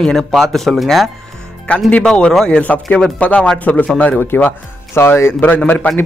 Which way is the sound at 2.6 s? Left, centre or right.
Left.